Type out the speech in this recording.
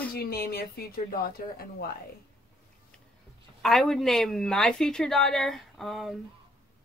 Would you name your future daughter and why? I would name my future daughter.